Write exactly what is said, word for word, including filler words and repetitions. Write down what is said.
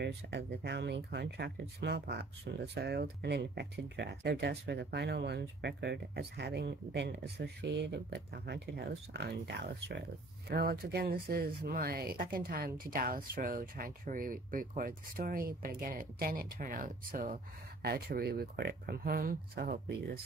Of the family contracted smallpox from the soiled and infected dress. Their deaths were the final ones recorded as having been associated with the haunted house on Dallas Road. Now, once again, this is my second time to Dallas Road trying to re-record the story, but again, it didn't turn out, so I had to re-record it from home, so hopefully this